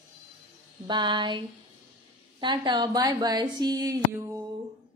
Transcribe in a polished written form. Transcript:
Bye, tata, bye bye, see you.